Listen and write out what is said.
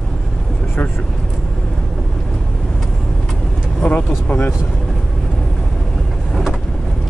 Šešiučių. Ratus pamesiu.